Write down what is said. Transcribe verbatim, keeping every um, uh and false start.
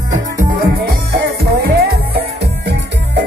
Esto es.